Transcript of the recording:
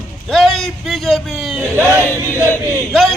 జై బీజేపీ, జై.